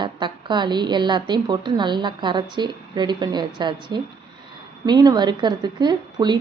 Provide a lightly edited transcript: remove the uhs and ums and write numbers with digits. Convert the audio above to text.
தக்காளி எல்லாத்தையும் போட்டு நல்லா கரைச்சி ரெடி பண்ணி வச்சாச்சு. மீன் வறுக்கிறதுக்கு புளி.